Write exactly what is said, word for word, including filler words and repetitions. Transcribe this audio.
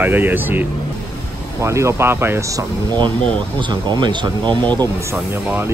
嘅夜市。哇！呢個巴閉係純按摩，通常講明純按摩都唔純嘅嘛。呢。